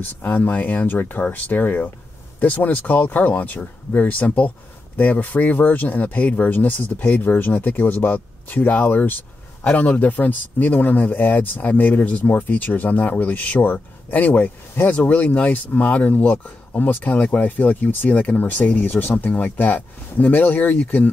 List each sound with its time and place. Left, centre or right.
0.0 s speech: left